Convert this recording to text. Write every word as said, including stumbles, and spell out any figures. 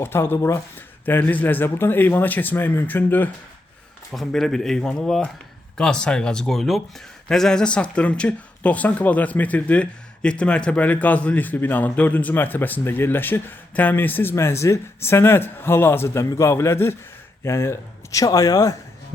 Otaqdır bura. Dəyərli izləyicilər, buradan eyvana keçmək mümkündür. Baxın, belə bir eyvanı var. Qaz sayğacı qoyulub. Nəzərinizə çatdırım ki, doxsan kvadrat metrdir. yeddi mərtəbəli qazlı liftli binanın dördüncü mərtəbəsində yerləşir. Təmirsiz mənzil, sənəd hal-hazırda müqavilədir. Yəni iki aya.